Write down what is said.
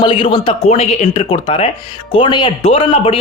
ಮಲಗಿರುವಂತ ಕೋಣೆಗೆ ಎಂಟ್ರಿ ಕೊಡ್ತಾರೆ. ಕೋಣೆಯ ಡೋರನ್ನ.